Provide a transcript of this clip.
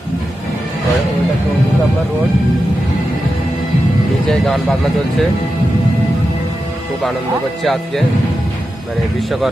ওইটা 34 নম্বর রোড, নিচে গান বাজনা চলছে, খুব আনন্দ করছে আজকে, মানে বিশ্বকর্মা।